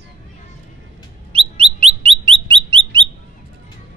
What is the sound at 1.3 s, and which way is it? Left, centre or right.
Bird, right.